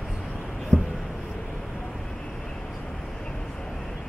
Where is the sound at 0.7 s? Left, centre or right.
Left.